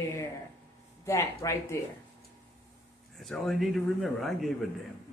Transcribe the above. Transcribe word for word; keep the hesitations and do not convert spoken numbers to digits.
That right there. That's all I need to remember. I gave a damn.